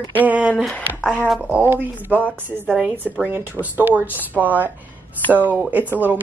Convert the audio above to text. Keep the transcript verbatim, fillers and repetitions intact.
And I have all these boxes that I need to bring into a storage spot, so it's a little